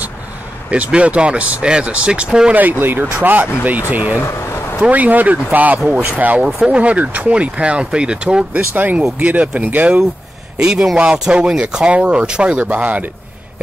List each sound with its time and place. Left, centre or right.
0.7 s speech: right
2.5 s speech: right
6.4 s speech: centre
8.5 s speech: right
10.6 s a man's voice: centre; by 13.1 s right